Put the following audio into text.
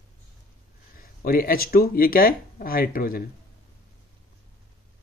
और ये H2 ये क्या है, हाइड्रोजन।